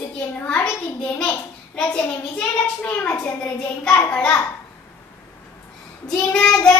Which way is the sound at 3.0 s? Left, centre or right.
Left.